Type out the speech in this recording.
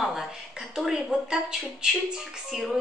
Которые вот так чуть-чуть фиксируют.